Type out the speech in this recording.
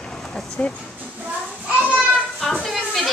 That's it. After we finish.